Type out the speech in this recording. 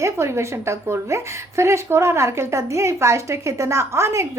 পরিবেশনটা করবে। ফ্রেশ কোরা নারকেলটা দিয়ে এই পায়েসটা খেতে না অনেক।